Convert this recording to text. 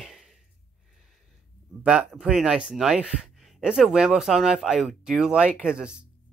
But pretty nice knife. It's a Rambo style knife I do like because it's